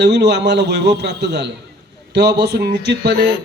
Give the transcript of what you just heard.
नवीन आम्हाला वैभव प्राप्त झालं. तेव्हापासून निश्चितपणे.